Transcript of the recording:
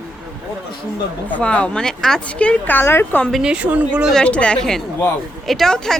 কত সুন্দর দোপাট্টা। ওয়াও, মানে আজকের কালার কম্বিনেশনগুলো জাস্ট দেখেন। ওয়াও। এটাও।